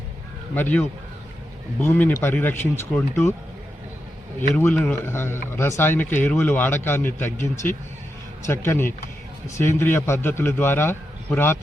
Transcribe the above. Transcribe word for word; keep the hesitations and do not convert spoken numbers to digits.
మరియు భూమిని పరిరక్షించుకుంటూ ఎరువులను, ఆ, రసాయనిక ఎరువుల వాడకాన్ని తగ్గించి చక్కని సేంద్రియ పద్ధతుల ద్వారా పురాతన.